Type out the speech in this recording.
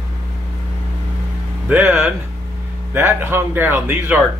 Then that hung down. These are